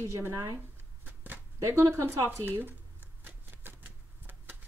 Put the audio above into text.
Gemini. They're going to come talk to you.